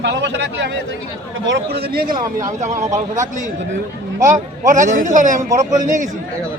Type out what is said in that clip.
ভালোবাসা রাখলি, আমি বরফ করে নিয়ে গেলাম, আমি তো আমার ভালোবাসা রাখলি। ওর রাজি আমি বরফ করে নিয়ে গেছি।